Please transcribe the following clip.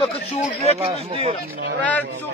كتشوف فيها كيفاش دايرة. راه.